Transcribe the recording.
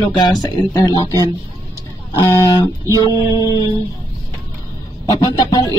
Lugar sa Interlaken. Yung papunta pong